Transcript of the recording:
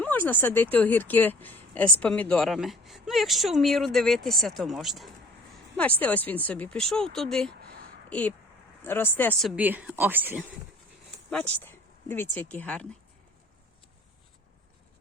Можна садити огірки з помідорами. Ну, якщо в міру дивитися, то можна. Бачите, ось він собі пішов туди і росте собі. Ось він. Бачите? Дивіться, який гарний.